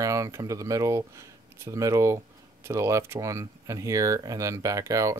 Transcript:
Come to the middle, to the middle, to the left one, and here, and then back out.